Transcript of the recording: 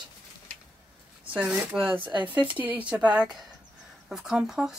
So it was a 50-litre bag of compost.